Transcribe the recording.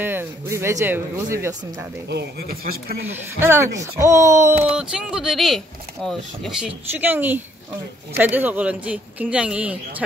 우리 매제 모습이었습니다. 네. 그러니까 48만 원. 일단 친구들이 역시 추경이 잘 돼서 그런지 굉장히 잘.